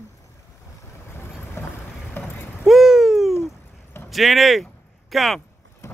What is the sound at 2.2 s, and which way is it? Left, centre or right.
Clip-clop, left.